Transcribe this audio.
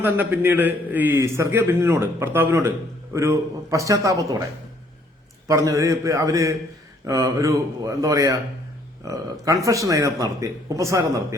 തന്നെ പിന്നീട് ഈ സെർഗെ ബ്രിന്നിനോട്, ഭർത്താവിനോട് ഒരു പശ്ചാത്താപത്തോടെ പറഞ്ഞു. അവര് ഒരു എന്താ പറയുക, കൺഫെഷൻ അതിനകത്ത് നടത്തി, കുമ്പസാരം നടത്തി.